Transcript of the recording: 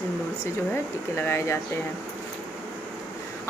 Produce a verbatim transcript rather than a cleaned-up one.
सिंदूर से जो है टीके लगाए जाते हैं।